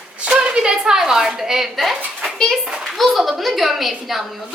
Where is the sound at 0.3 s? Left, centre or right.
Right.